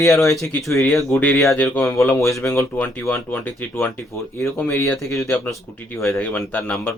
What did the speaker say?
Area রয়েছে কিছু area good area, যেরকম আমি বললাম ওয়েস্ট বেঙ্গল 21, 23, 24, এরকম এরিয়া থেকে যদি আপনার স্কুটিটি হয়ে থাকে, মানে তার নাম্বার।